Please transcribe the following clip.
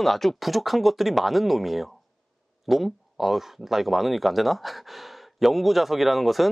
아주 부족한 것들이 많은 놈이에요. 놈? 아유, 나이가 많으니까 안 되나? 영구자석이라는 것은